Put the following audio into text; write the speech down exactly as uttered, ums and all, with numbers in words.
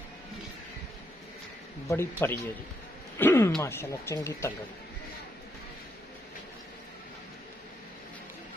बड़ी भरी है जी माशाअल्लाह, चंगी तगड़।